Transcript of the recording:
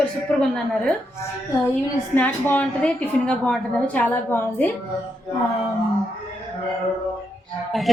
సూపర్గా ఉందన్నారు. Evening snack బాగుంటుంది, టిఫిన్గా బాగుంటుంది, చాలా బాగుంది.